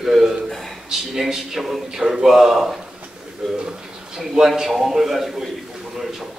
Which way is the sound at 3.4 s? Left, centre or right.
Centre.